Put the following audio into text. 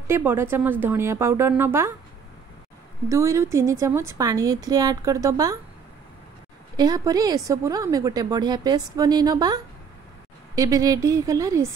ଗୋଟେ ବଡ଼ ଚାମଚ ଧନିଆ ପାଉଡ଼ର ନେବା। 2ରୁ 3 ଚାମଚ ପାଣି ଏଥିରେ ଆଡ଼୍ କରିଦେବା। ଏହାପରେ ଏସବୁର ଆମେ ଗୋଟେ ବଢ଼ିଆ ପେଷ୍ଟ ବନେଇ ନେବା। ଏବେ ରେଡ଼ି ହେଇଗଲା।